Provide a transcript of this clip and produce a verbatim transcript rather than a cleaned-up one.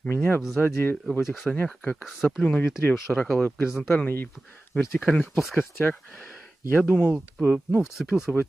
Меня сзади в этих санях как соплю на ветре шарахало в горизонтальной и в вертикальных плоскостях. Я думал, ну, вцепился в